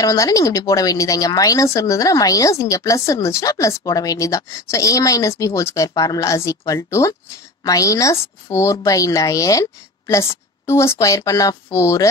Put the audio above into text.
வந்தாலும் நீங்கள் இப்படி போட வேண்டியதான். இங்கே மைனஸ் இருந்ததுன்னா மைனஸ், இங்கே ப்ளஸ் இருந்துச்சுன்னா ப்ளஸ் போட வேண்டியதுதான். So a minus b whole square formula is equal to minus 4 by 9 plus 2 square பண்ணால் 4.